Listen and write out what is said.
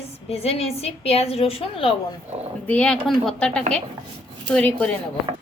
ভেজে নিয়েছি পেঁয়াজ, রসুন, লবণ দিয়ে এখন ভর্তাটাকে তৈরি করে নেব।